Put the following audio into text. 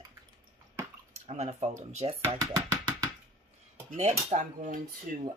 I'm going to fold them just like that. Next, I'm going to